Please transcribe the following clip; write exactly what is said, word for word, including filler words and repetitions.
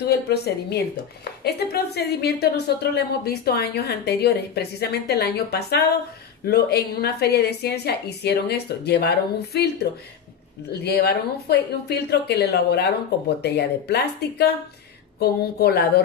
El procedimiento. Este procedimiento nosotros lo hemos visto años anteriores, precisamente el año pasado lo, en una feria de ciencia hicieron esto, llevaron un filtro, llevaron un, un filtro que le elaboraron con botella de plástica, con un colador.